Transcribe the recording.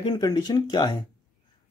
Second condition क्या है?